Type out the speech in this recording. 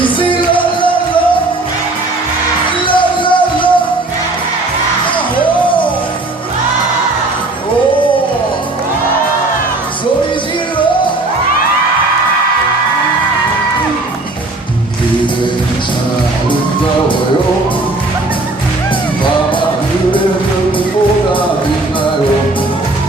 Say la la la la la la 아호 오 소리 질러. 그대는 참 아름다워요. 밤하늘의 별보다 빛나요.